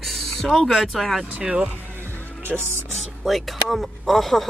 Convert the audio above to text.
So good, so I had to just like come on.